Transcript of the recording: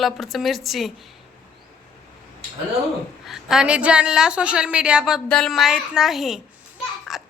कोल्हापूरचं मिरची. आणि ज्यांना सोशल मीडियाबद्दल माहीत नाही.